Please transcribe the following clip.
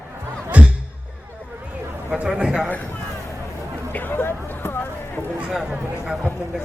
ขอโทษนะครับ ขอบคุณค่ะขอบคุณนะครับแป๊บนึงนะ